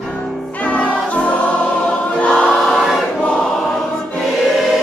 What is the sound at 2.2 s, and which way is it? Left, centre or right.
Choir, centre.